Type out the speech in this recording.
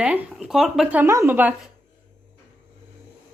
Korkma, tamam mı bak.